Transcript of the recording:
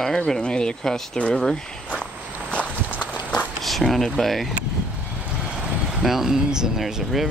But I made it across the river. Surrounded by mountains, and there's a river.